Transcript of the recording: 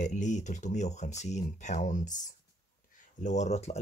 ل 350 pounds اللي هو الرطل.